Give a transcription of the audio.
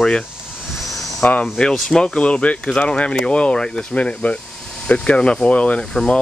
For you. It'll smoke a little bit because I don't have any oil right this minute, but it's got enough oil in it from all.